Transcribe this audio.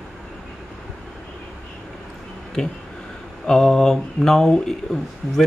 Okay, now when